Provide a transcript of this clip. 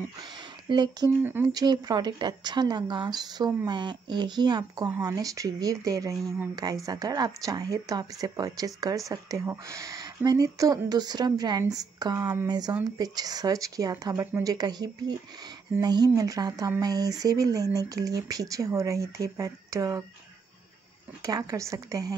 लेकिन मुझे ये प्रोडक्ट अच्छा लगा, सो मैं यही आपको हॉनेस्ट रिव्यू दे रही हूँ गाइस। अगर आप चाहे तो आप इसे परचेज़ कर सकते हो। मैंने तो दूसरा ब्रांड्स का अमेज़ोन पे सर्च किया था, बट मुझे कहीं भी नहीं मिल रहा था। मैं इसे भी लेने के लिए पीछे हो रही थी, बट क्या कर सकते हैं।